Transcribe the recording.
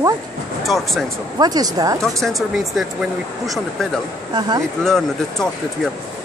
What? Torque sensor. What is that? Torque sensor means that when we push on the pedal, it learns the torque that we are